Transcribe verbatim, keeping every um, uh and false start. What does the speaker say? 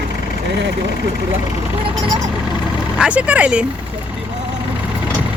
अशी करायली.